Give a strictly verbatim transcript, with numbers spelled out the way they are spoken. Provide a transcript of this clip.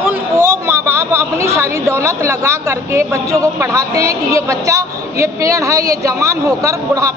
उन वो माँ बाप अपनी सारी दौलत लगा करके बच्चों को पढ़ाते हैं कि ये बच्चा, ये पेड़ है, ये जवान होकर बुढ़ापे।